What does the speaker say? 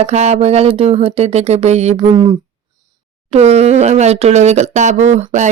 খারাপ হয়ে গেলে দূর হতে থেকে বেরিয়ে পড়লুম। তো আমার টোটো তাবো।